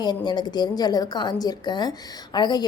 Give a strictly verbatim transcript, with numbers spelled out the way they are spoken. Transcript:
எனக்கு தெரிஞ்ச அளவுக்கு ஆஞ்சிருக்கேன். அழகாக.